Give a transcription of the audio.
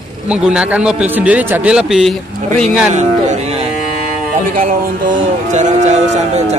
Menggunakan mobil sendiri jadi lebih ringan. Ringan. Tapi kalau untuk jarak jauh sampai